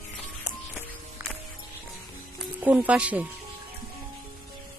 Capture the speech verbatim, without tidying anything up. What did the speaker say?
কোন পাশে?